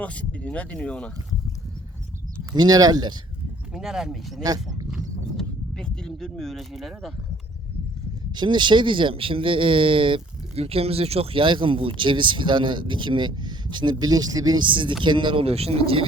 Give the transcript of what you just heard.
Oksit mi diyor, ne deniyor ona? Mineraller. Mineral mi işte neyse. Pek dilim dönmüyor öyle şeylere de. Şimdi şey diyeceğim. Şimdi ülkemizde çok yaygın bu ceviz fidanı dikimi. Şimdi bilinçli bilinçsiz dikenler oluyor. Şimdi ceviz